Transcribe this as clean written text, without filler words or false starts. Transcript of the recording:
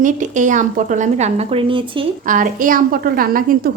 Minute এই আম পটল আমি রান্না করে নিয়েছি। আর এই আম পটল রান্না কিন্তু